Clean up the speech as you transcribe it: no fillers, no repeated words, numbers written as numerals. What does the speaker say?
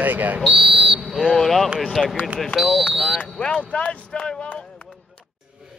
There you go. Oh, that was a good result. Well done, Stonewall.